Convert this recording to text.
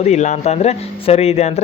ಇಲ್ಲ ಅಂತ ಅಂದರೆ ಸರಿ ಇದೆ ಅಂತ.